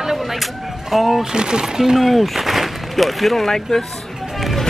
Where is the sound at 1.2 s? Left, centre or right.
Right.